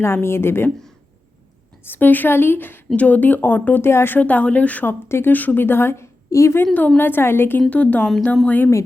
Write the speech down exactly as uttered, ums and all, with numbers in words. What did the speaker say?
নামিয়ে দেবে। স্পেশালি যদি অটোতে আসো তাহলে সব থেকে সুবিধা হয়। ইভেন তোমরা চাইলে কিন্তু দমদম হয়ে।